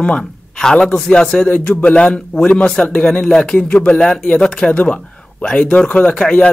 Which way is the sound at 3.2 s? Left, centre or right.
Centre.